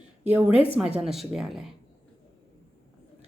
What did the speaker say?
एवढेच माझ्या नशिबी आलं आहे.